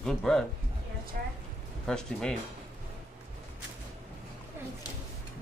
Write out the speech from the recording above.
Good bread. You wanna try? Freshly made.